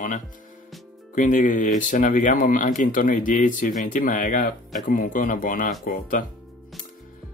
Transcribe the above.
Quindi se navighiamo anche intorno ai 10-20 mega è comunque una buona quota.